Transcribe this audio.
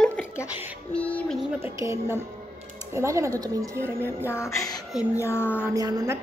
Perché mi veniva perché no, mia madre mi ha dato 20 euro e mia nonna.